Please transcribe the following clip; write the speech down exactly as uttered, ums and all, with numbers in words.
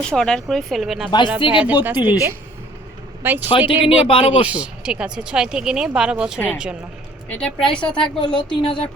Order করে ফেলবেন আপনারা বাইশ থেকে ভাইয়াদের কাছ বত্রিশ। থেকে। বাইশ ছয় থেকে নিয়ে বারো বছর। ঠিক আছে, ছয় থেকে নিয়ে বারো বছরের হ্যাঁ। জন্য। এটা প্রাইসটা থাকবে হলো তিন হাজার।